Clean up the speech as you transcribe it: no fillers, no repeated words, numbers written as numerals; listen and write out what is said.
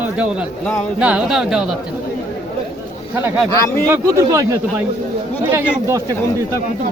দেওয়া না, না, ওটা দেওয়া যাচ্ছে না। খানা খাই আমি কুতুর কয়েক না তো ভাই, 10টা কম দিস তা কুতুর।